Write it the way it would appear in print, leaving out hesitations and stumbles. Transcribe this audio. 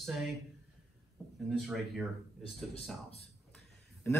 Saying, and this right here is to the south. And then